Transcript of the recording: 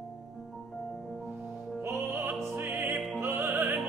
Hat 17.